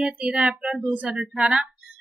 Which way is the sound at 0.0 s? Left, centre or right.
Centre.